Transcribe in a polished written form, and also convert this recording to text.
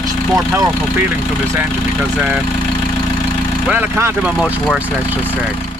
More powerful feeling from this engine because, well, it can't have been much worse, let's just say.